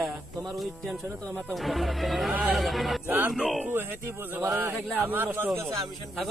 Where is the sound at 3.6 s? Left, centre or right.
Right.